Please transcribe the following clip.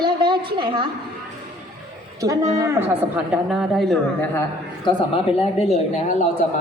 แลกได้ที่ไหนคะ จุด ด้านหน้า ประชาสัมพันธ์ด้านหน้าได้เลยนะฮะ ก็สามารถไปแลกได้เลยนะฮะ เราจะมา